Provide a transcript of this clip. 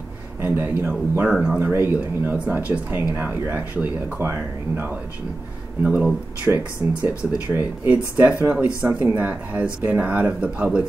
And you know, learn on the regular. You know, it's not just hanging out, you're actually acquiring knowledge and the little tricks and tips of the trade. It's definitely something that has been out of the public.